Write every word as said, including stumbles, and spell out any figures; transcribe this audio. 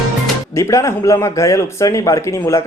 દીપડાના હુમલામાં ઘાયલ ઉપસળની બાળકીની મુલાકાત.